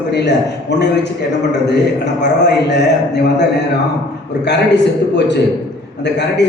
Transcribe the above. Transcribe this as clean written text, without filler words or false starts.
கம்பெனியில் உன்னை வச்சுட்டு என்ன பண்ணுறது? ஆனால் பரவாயில்லை, நீ வந்த நேரம் ஒரு கரடி செத்து போச்சு. அந்த கரடியை